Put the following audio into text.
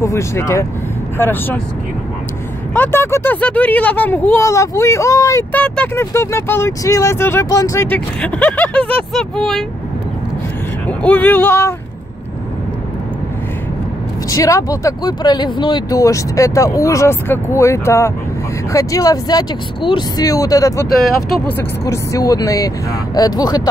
Вышлите. Да. Хорошо. Скину вам. А так вот задурила вам голову. И, ой, так невдобно получилось. Уже планшетик за собой увела. Вчера был такой проливной дождь. Это ужас какой-то. Хотела взять экскурсию, вот этот вот автобус экскурсионный, двухэтажный.